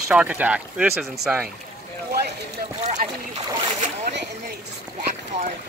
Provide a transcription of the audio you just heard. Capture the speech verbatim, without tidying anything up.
Shark attack. This is insane. What in the world? I think you climbed on it and then it just backfired.